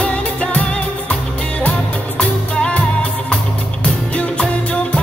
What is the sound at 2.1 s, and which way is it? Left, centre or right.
Music, left.